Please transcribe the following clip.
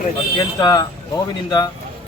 ಅತ್ಯಂತ ನೋವಿನಿಂದ.